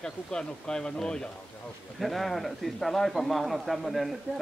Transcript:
Eikä kukaan ole kaivannut ojaa. Ja näähän, siis tämä Laipanmaahan on tämmöinen.